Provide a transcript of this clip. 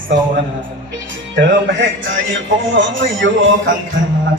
สว่าง เติมแห่งใจคอยอยู่ข้างๆ